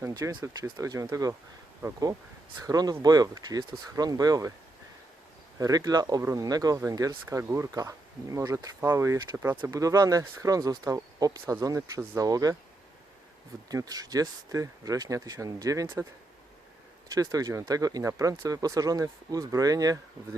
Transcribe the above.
1939 roku schronów bojowych, czyli jest to schron bojowy Rygla Obronnego Węgierska Górka. Mimo że trwały jeszcze prace budowlane, schron został obsadzony przez załogę w dniu 30 września 1939 i na prędce wyposażony w uzbrojenie w